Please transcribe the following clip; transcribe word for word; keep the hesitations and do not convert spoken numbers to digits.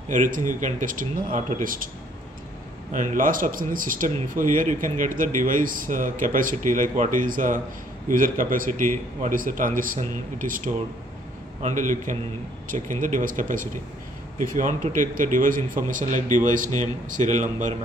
Everything you can test in the auto test. And last option is system info. Here you can get the device uh, capacity, like what is the user capacity, what is the transaction it is stored, and you can check in the device capacity. If you want to take the device information like device name, serial number,